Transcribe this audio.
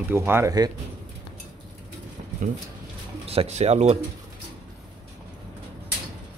Tiêu hóa được hết. Sạch sẽ luôn.